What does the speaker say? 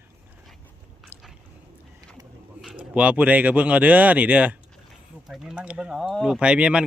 ผัวผู้ใดก็เบิ่งเอาเด้อนี่เด้อ ลูกไผเมียมันก็เบิ่งเอา ลูกไผเมียมัน